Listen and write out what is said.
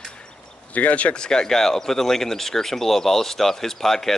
You gotta check this guy out. I'll put the link in the description below of all his stuff. His podcast.